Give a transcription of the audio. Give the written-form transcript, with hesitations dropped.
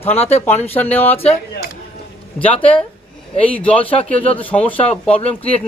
থানাতে পারমিশন নেওয়া আছে, যাতে এই জলসা কেউ যাতে সমস্যা প্রবলেম ক্রিয়েট।